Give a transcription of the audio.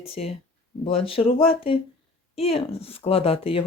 Бланширувати і складати його.